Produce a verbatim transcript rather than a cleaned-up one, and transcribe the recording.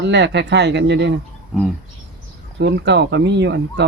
แรกคล้ายๆกันอยู่เด้นะ อืม ศูนย์เก้าก็มีอยู่อันเก้า